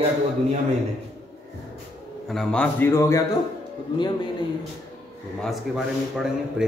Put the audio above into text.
गया तो वो दुनिया में ही नहीं है ना, मास जीरो हो गया तो वो दुनिया में ही नहीं है। तो मास के बारे में पढ़ेंगे।